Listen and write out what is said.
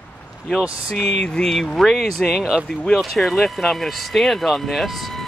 You'll see the raising of the wheelchair lift, and I'm going to stand on this.